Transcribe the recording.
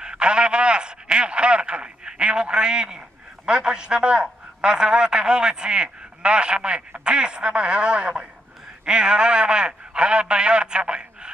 Коли в нас і в Харкові, і в Україні ми почнемо називати вулиці нашими дійсними героями і героями холодноярцями.